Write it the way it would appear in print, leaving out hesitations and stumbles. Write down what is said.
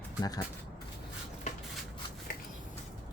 นะครับ